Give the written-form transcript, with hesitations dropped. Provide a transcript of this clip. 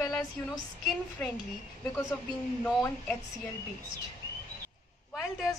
Well as skin friendly because of being non-HCl based. While there's